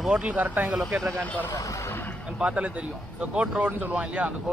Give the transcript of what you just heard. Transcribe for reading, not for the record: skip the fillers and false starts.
Hotel கரெக்டாக எங்கே locate இருக்கான்னு பாருங்க, எனக்கு பார்த்தாலே தெரியும். இந்த கோட் ரோடுன்னு சொல்லுவாங்க இல்லையா, அந்த.